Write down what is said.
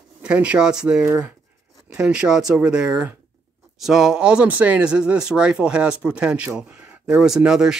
10 shots there, 10 shots over there. So all I'm saying is that this rifle has potential. There was another